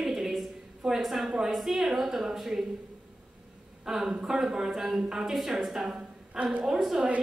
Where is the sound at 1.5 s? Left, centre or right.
Centre.